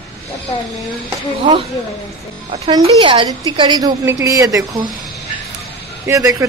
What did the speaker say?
पता नहीं, ठंडी की वजह से। और ठंडी है आज, इतनी कड़ी धूप निकली है। देखो ये देखो।